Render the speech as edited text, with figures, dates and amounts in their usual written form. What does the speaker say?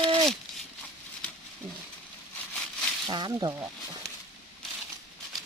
ย สามดอก